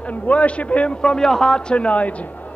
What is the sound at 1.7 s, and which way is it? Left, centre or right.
Speech, left.